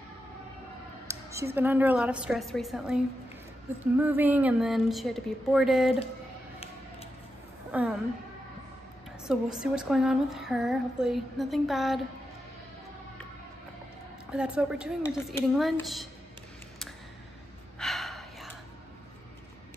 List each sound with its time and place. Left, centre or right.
1.0 s speech: centre
4.0 s speech: centre
7.7 s speech: centre
9.2 s speech: centre
14.3 s speech: centre
17.7 s gasp: centre